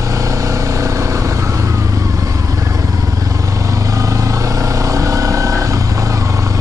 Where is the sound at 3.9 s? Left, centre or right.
Right.